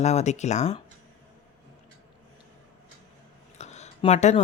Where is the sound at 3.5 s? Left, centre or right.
Left.